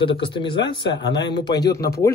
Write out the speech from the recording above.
Эта кастомизация, она ему пойдет на пользу.